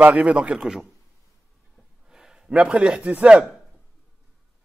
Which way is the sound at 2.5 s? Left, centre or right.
Centre.